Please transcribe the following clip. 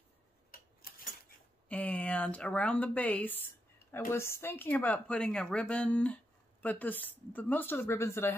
And around the base, I was thinking about putting a ribbon, but most of the ribbons that I